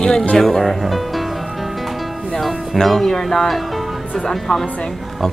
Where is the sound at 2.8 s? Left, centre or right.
Centre.